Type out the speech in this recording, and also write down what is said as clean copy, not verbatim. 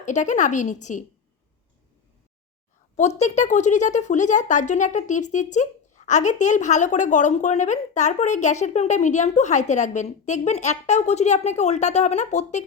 এটাকে নামিয়ে নিচ্ছি। প্রত্যেকটা কচুরি যাতে ফুলে যায় তার জন্য একটা টিপস দিচ্ছি। আগে তেল ভালো করে গরম করে নেবেন, তারপরে গ্যাসের ফ্লেমটা মিডিয়াম টু হাইতে রাখবেন। দেখবেন একটাও কচুরি আপনাকে উল্টাতে হবে না, প্রত্যেক।